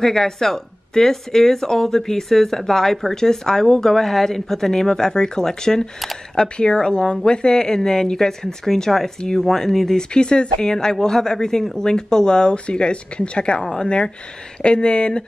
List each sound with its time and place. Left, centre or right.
0.0 s speech: centre
6.5 s speech: left; by 9.9 s centre
9.9 s speech: left